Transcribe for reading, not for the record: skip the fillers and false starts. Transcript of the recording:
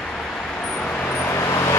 (no speech)